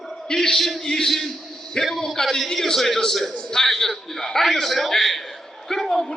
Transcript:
1심, 2심, 대법원까지 이겼어요, 졌어요? 다 이겼습니다. 다 이겼어요? 예. 그러면.